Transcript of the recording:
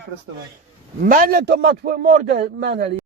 Menel to ma twoją mordę, Menel.